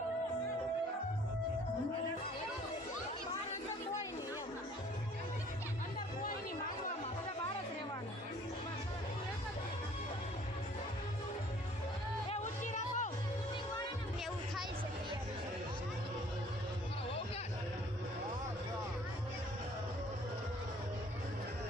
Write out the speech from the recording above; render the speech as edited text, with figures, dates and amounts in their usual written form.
કોઈ નહીં એમ. અંદર કોઈ નહીં માંગવામાં, બધા બહાર જ રહેવાનું. એ ઊંચી રાખો. એવું થાય છે તૈયારી.